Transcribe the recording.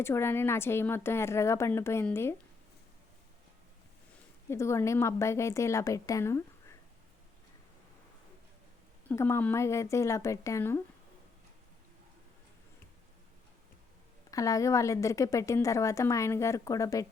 చూడండి, నా చెయ్యి మొత్తం ఎర్రగా పండిపోయింది. ఇదిగోండి, మా అబ్బాయికి అయితే ఇలా పెట్టాను, ఇంకా మా అమ్మాయికి అయితే ఇలా పెట్టాను. అలాగే వాళ్ళిద్దరికీ పెట్టిన తర్వాత మా ఆయన గారికి కూడా.